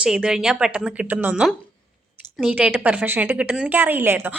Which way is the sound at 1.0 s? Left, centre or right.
Right.